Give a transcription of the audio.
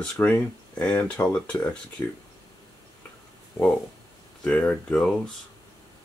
The screen and tell it to execute. Whoa, there it goes.